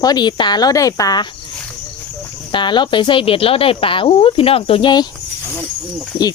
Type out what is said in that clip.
พอดีตาเราได้ปลา ตาเราไปใส่เบ็ดเราได้ปลาอู้พี่น้องตัวใหญ่ อีก